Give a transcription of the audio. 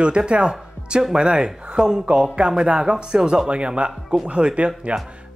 Tiếp theo, chiếc máy này không có camera góc siêu rộng anh em ạ, cũng hơi tiếc nhỉ.